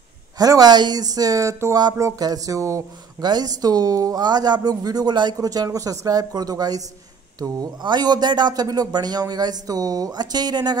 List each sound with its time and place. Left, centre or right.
0.4 s speech: right
2.1 s speech: right
3.2 s speech: right
7.3 s speech: right